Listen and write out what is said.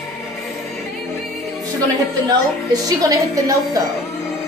Is she gonna hit the note? Is she gonna hit the note though?